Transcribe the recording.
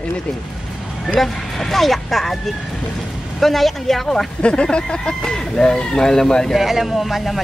Anything. Wala, ba't naiyak ka, adik? Ikaw naiyak, hindi ako ah. Mahal na mahal ka. Hindi, alam mo, mahal na mahal.